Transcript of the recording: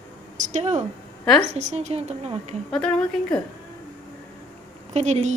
Sedap tau. Ha? Saya rasa macam tak pernah makan. Oh, tak pernah makan ke? Bukan dia.